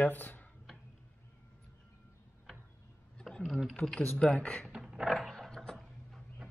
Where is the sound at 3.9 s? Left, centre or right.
Centre.